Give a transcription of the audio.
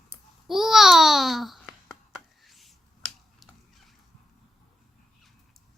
우와.